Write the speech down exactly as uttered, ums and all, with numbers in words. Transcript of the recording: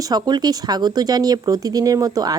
সকলকেই স্বাগত জানিয়ে প্রতিদিনের মতো।